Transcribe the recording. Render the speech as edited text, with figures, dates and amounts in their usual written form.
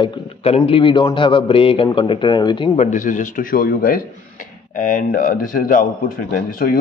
Like currently we don't have a break and contactor and everything, but this is just to show you guys. And this is the output frequency. So you